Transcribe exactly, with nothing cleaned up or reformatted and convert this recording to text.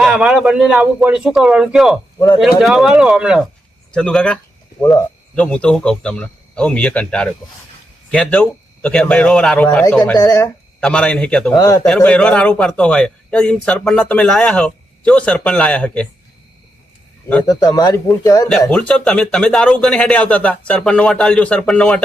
અમારે બંનેને આવવું પડે, શું કરવાનું કયો? બોલો, એનો જવાબ આલો હમણાં. ચંદુ કાકા. બોલો. જો હું તો શું કહું તમને, હવે મેં કંટાળ્યો કહું. ઘેર જવું તો ઘેર બૈરો આરોપ મારાય પાડતો હોય. કંટાળ્યા? તમારા એને કહેતો હું. ઘેર હા, તો બૈરો આરોપ પાડતો હોય કે એમ સરપંચના તમે લાયા હો, કેવો સરપંચ લાયા હકે? એ તો તમારી ભૂલ કહેવાય ને. એટલે ભૂલ છે, તમે તમે દારૂ ઉગને હેડે આવતા હતા, સરપંચ નો વાટ આલજો, સરપંચ નો વાટ.